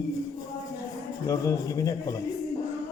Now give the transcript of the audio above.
Gördüğünüz gibi ne kolay.